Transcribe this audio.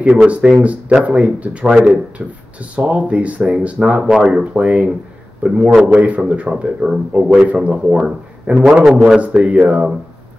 It was things definitely to try to solve these things, not while you're playing, but more away from the trumpet or away from the horn. And one of them was the